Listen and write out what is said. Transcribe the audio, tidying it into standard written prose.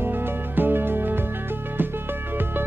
(no speech)